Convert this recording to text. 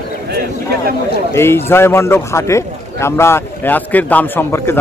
এই জয়মণ্ডপ হাটে আমরা আজকের দাম সম্পর্কে।